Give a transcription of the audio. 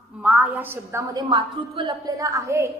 मा या शब्दामध्ये मातृत्व लपलेलं आहे.